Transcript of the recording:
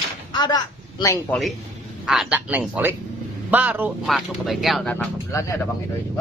Ada Neng Poli, ada Neng Poli baru masuk ke bengkel dan alhamdulillah ini ada Bang Edoy juga.